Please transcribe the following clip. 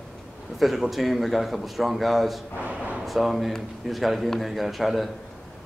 The physical team, they got a couple strong guys. So, I mean, you just got to get in there. You got to try to